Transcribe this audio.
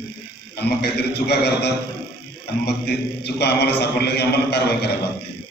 आणि मग काहीतरी चुका करतात आणि मग ते चुका आम्हाला सापडल्या की आम्हाला कारवाई करायला लागते.